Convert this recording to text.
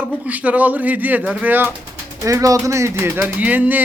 Bu kuşları alır hediye eder veya evladına hediye eder, yeğenine.